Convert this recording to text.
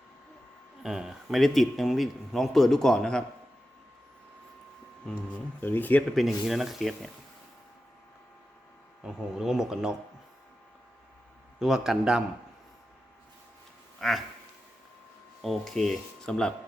ไม่ได้ติดยังไม่ลองเปิดดูก่อนนะครับ เดี๋ยวนี้เคสมันเป็นอย่างนี้แล้วนะเคสเนี่ย โอ้โหนึกว่าหมวกกันน็อก นึกว่ากันดั้ม อ่ะ โอเคสำหรับ